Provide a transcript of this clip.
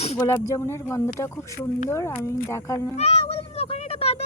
গোলাপ জামুনের গন্ধটা খুব সুন্দর, আমি দেখানো।